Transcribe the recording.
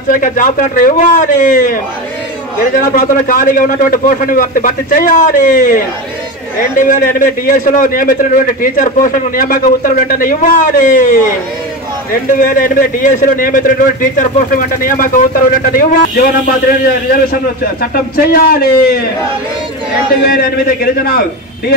ప్రత్యేక job letter ఇవ్వాలి. గిరిజన ప్రాంతంలో ఖాళీగా ఉన్నటువంటి పోస్టులను భర్తీ చేయాలి. 2008 డిఎస్సిలో నియమితులైనటువంటి టీచర్ పోస్టులను నియామక ఉత్తర్వులు వెంటనే ఇవ్వాలి. 2008 డిఎస్సిలో నియమితులైనటువంటి టీచర్ పోస్టులు వెంటనే నియామక ఉత్తర్వులు వెంటనే ఇవ్వాలి. జీవో నంబర్ 3 రిజర్వేషన్ చట్టం చేయాలి. 2008 గిరిజన.